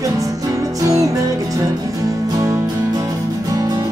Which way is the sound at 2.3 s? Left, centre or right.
Right.